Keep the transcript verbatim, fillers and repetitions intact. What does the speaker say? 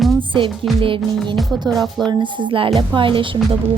Sevgililerinin yeni fotoğraflarını sizlerle paylaşımda bulunmak.